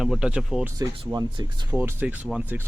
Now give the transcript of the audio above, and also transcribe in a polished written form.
নাম্বারটা হচ্ছে 4616, 4616।